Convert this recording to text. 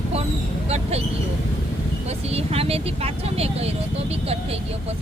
Phone cut થઈ ગયો. પછી સામેથી પાછો મેં કર્યો તો બી કટ થઈ ગયો. પછી.